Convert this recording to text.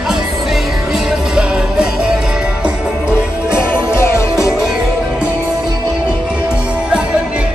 I see Peter find ahead and quickly run away. Like a new.